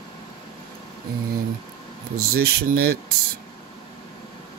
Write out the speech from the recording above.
And position it.